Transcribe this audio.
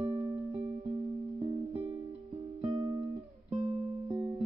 (no speech)